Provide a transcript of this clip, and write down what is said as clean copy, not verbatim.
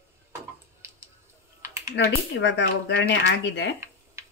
ನೋಡಿ, ಇವಾಗ ಒಗ್ಗರಣೆ ಆಗಿದೆ.